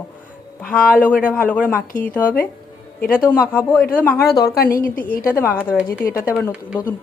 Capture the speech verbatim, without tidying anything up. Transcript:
ভালো করে এটা ভালো করে মাখিয়ে দিতে হবে। এটাতেও মাখাবো, এটাতে মাখানোর দরকার নেই, কিন্তু এইটাতে মাখাতে হবে, যেহেতু এটাতে আবার নতুন নতুন।